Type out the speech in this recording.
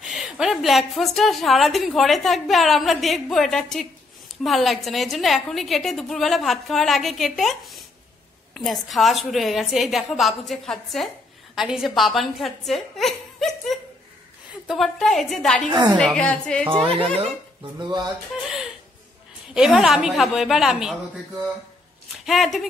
মানে ব্ল্যাক ফরেস্টটা সারাদিন ঘরে থাকবে আর আমরা দেখবো, এটা ঠিক ভাল লাগছে না। এর জন্য এখনই কেটে দুপুরবেলা ভাত খাওয়ার আগে কেটে ব্যাস খাওয়া শুরু হয়ে গেছে। এই দেখো বাবু যে খাচ্ছে, আর এই যে বাবান খাচ্ছে। তোমারটা এই যে দাড়ি লেগে আছে, এই যে। ধন্যবাদ। এবার আমি খাবো, এবার আমি। ভালো থেকো। হ্যাঁ তুমি।